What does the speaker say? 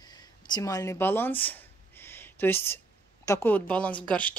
Оптимальный баланс. То есть такой вот баланс в горшке.